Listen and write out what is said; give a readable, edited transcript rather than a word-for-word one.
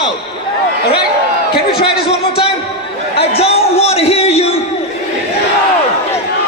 All right? Can we try this one more time? I don't want to hear you.